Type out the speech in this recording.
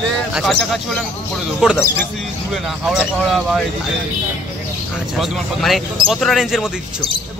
কাছাকাছি হলে আমি করে দেবো। করে দাও। বেশি দূরে না, হাওড়া ফাওড়া বা এদিকে। আচ্ছা, মানে কতটা রেঞ্জের মধ্যে দিচ্ছ?